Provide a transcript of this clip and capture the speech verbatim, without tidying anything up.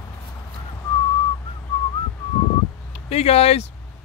Hey guys.